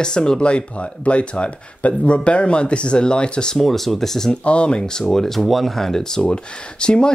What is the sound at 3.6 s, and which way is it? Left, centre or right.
Speech, centre.